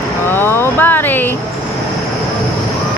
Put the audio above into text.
Oh, buddy.